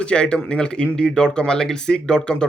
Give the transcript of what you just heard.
തീർച്ചയായിട്ടും നിങ്ങൾക്ക് Indeed.com അല്ലെങ്കിൽ Seek.com.